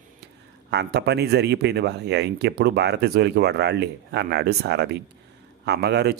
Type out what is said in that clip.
అంత పని జరిగిపోయింది బాలయ్య, ఇంకెప్పుడు భారతి జోలికి వాడు రాళ్లే అన్నాడు సారథి. అమ్మగారు.